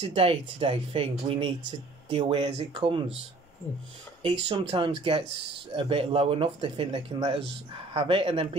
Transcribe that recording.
A day-to-day thing. We need to deal with it as it comes. It sometimes gets a bit low enough, they think they can let us have it, and then